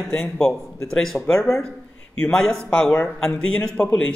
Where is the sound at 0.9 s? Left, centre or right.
Centre.